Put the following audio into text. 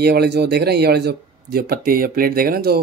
ये वाली जो देख रहे हैं, ये वाली जो पत्ती या प्लेट देख रहे हैं जो।